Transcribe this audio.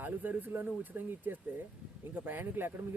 4 సర్వీసులను ఉచితంగా ఇచ్చేస్తే ఇంకా ప్రయాణికులు ఎక్కడ